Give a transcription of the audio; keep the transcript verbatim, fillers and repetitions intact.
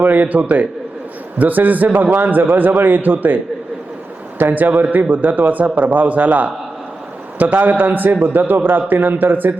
येत होते, जसे जसे भगवान जवळजवळ येत होते, त्यांच्यावरती बुद्धत्वाचा प्रभाव झाला. तथागतांचे बुद्धत्व प्राप्तीनंतरचे.